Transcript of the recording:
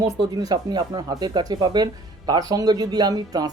সমস্ত জিনিস আপনি আপনার হাতের কাছে পাবেন। তার সঙ্গে যদি আমি